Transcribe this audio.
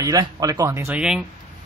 咧，我哋國行電訊已經。